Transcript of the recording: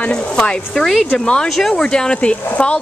153 DiMaggio. We're down at the Fall.